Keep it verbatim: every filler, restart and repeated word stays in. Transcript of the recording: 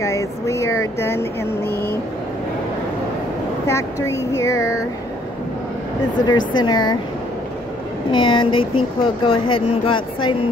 Guys, we are done in the factory here, visitor center, and I think we'll go ahead and go outside and